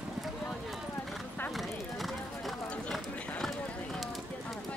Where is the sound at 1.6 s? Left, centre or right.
Centre.